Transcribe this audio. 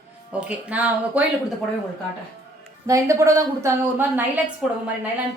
Okay, நான் அவங்க கோயிலில் கொடுத்த புடவை உங்களுக்கு காட்டுறேன். இந்த புடவை தான் கொடுத்தாங்க. ஒரு மாதிரி நைலாக்ஸ் புடவை மாதிரி, நைலான்.